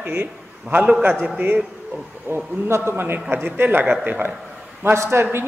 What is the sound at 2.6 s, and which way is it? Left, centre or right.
Speech, right.